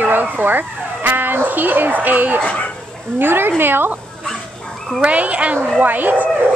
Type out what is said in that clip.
04, and he is a neutered male, gray and white.